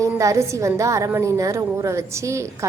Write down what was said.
இந்த அரிசி வந்து அரை மணி நேரம் ஊற வச்சு.